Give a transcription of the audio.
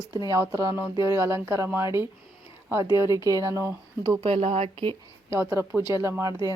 ಯಾವ ಥರ ನಾನು ದೇವರಿಗೆ ಅಲಂಕಾರ ಮಾಡಿ, ಆ ದೇವರಿಗೆ ನಾನು ಧೂಪ ಎಲ್ಲ ಹಾಕಿ ಯಾವ ಥರ ಪೂಜೆ ಎಲ್ಲ ಮಾಡಿದೆ.